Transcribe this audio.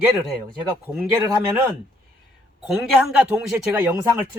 공개를 해요. 제가 공개를 하면은 공개함과 동시에 제가 영상을